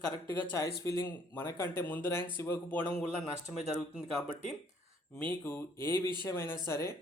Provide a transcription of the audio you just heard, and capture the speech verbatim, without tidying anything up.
కరెక్ట్గా choice filling మనకంటే ముందు ర్యాంక్స్ ఇవ్వకపోవడం వల్ల నష్టమే జరుగుతుంది. కాబట్టి మీకు ఏ విషయమైనా సరే.